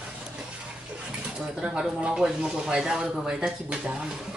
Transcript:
သရၣ်ဖးဒိၣ်မီလီၤဝဲ ယမိၢ်ကဝဲဒၣ်ဝဲကဝဲဒၣ်ခံဘုတၢ်.